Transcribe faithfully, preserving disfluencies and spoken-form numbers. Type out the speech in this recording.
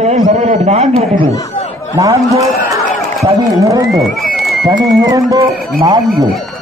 சர்வ நான்கு வெற்றி நான்கு பதி இரண்டு பனி இரண்டு நான்கு.